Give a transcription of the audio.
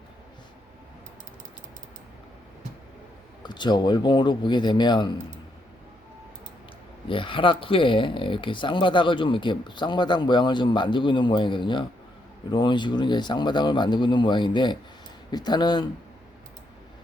그쵸. 월봉으로 보게 되면 예, 하락 후에 이렇게 쌍바닥을 좀 이렇게 쌍바닥 모양을 좀 만들고 있는 모양이거든요. 이런 식으로 이제 쌍바닥을 만들고 있는 모양인데, 일단은